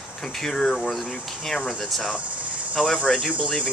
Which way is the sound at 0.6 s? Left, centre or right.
Left.